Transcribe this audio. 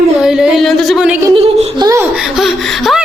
La ilaha illa anta subhanaka inni. Hala. Ay!